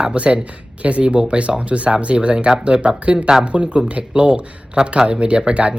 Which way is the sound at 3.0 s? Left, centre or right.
Right.